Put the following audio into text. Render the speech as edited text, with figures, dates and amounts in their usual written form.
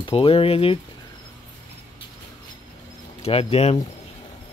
Pool area, dude. Goddamn.